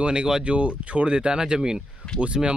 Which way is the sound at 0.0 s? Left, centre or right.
Right.